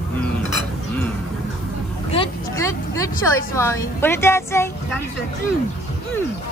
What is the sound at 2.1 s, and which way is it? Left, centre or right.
Vehicle, centre.